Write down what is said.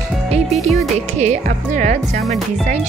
এই ভিডিও দেখে আপনারা জামার ডিজাইন।